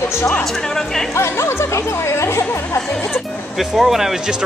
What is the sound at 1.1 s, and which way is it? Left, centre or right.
Speech, left.